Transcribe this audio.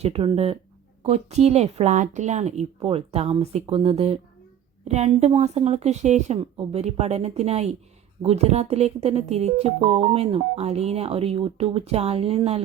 ട്ടുണ്ട്. കൊച്ചിയിലെ ഫ്ളാറ്റിലാണ് ഇപ്പോൾ താമസിക്കുന്നത്. 2 മാസങ്ങൾക്ക് ശേഷം ഉപരിപഠനത്തിനായി ഗുജറാത്തിലേക്ക് തന്നെ തിരിച്ചു പോവുമെന്നും അലീന ഒരു യൂട്യൂബ് ചാനലിന്.